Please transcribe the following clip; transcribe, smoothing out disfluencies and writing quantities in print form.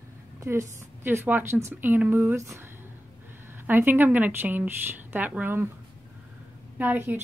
Just watching some animus. I think I'm gonna change that room. Not a huge